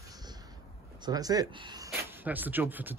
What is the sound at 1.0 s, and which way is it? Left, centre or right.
Speech, centre.